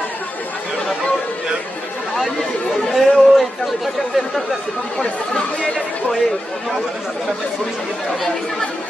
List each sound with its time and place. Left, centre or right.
2.9 s chatter: centre
4.9 s speech: centre